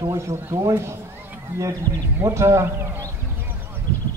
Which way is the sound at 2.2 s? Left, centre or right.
Right.